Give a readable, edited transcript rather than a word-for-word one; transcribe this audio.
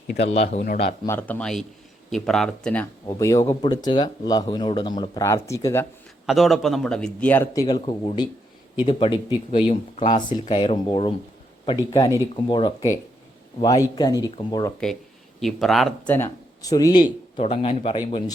ഇത് അള്ളാഹുവിനോട് ആത്മാർത്ഥമായി ഈ പ്രാർത്ഥന ഉപയോഗപ്പെടുത്തുക, അള്ളാഹുവിനോട് നമ്മൾ പ്രാർത്ഥിക്കുക. അതോടൊപ്പം നമ്മുടെ വിദ്യാർത്ഥികൾക്ക് കൂടി ഇത് പഠിപ്പിക്കുകയും ക്ലാസ്സിൽ കയറുമ്പോഴും പഠിക്കാനിരിക്കുമ്പോഴൊക്കെ വായിക്കാനിരിക്കുമ്പോഴൊക്കെ ഈ പ്രാർത്ഥന ചൊല്ലി തുടങ്ങാൻ പറയുമ്പോൾ.